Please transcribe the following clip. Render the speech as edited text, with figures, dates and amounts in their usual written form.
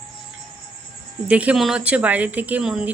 দেখে মনে হচ্ছে বাইরে থেকে মন্দির।